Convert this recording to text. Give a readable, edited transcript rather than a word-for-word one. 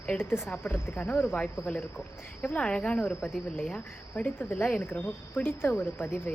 எடுத்து சாப்பிட்றதுக்கான ஒரு வாய்ப்புகள் இருக்கும். எவ்வளோ அழகான ஒரு பதிவு இல்லையா? படித்ததில் எனக்கு ரொம்ப பிடித்த ஒரு பதிவு.